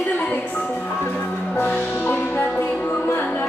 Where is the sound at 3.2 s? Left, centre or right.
Left.